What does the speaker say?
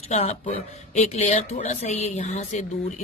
का आप एक लेयर थोड़ा सा ये यहाँ से दूर।